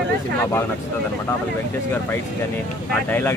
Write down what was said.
Cinema బాగా నచ్చుతుంది అనమాట. అసలు వెంకటేష్ గారి ఫైట్స్ కానీ ఆ డైలాగ్.